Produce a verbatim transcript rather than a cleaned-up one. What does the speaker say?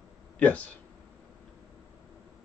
Yes.